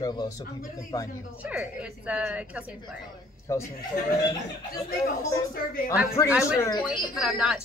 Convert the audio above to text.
Provo so people can find you. Sure, it's Kelsey and Florian. Kelsey and Florian. Just make a whole survey. I'm pretty sure. I would point, but I'm not